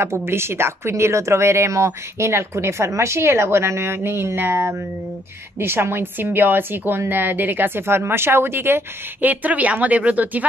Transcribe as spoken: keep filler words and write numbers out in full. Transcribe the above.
Pubblicità, quindi lo troveremo in alcune farmacie, lavorano in, in, ehm, diciamo in simbiosi con eh, delle case farmaceutiche e troviamo dei prodotti.